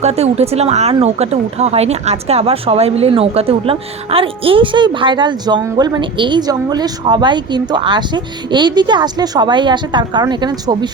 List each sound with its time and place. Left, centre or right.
0.0 s speech: right